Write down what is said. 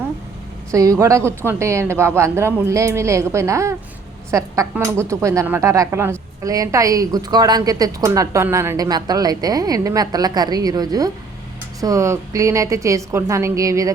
So ఇవి కూడా గుచ్చుకుంటాయండి బాబు, అందులో ముళ్ళు ఏమీ లేకపోయినా సరే టక్మని గుచ్చుకుపోయింది అనమాట. రెక్కలు ఏంటో అవి గుచ్చుకోవడానికే తెచ్చుకున్నట్టు ఉన్నానండి మెత్తళ్ళు అయితే. ఎండు మెత్తళ్ళ కర్రీ ఈరోజు. సో క్లీన్ అయితే చేసుకుంటున్నాను. ఇంకే విధంగా.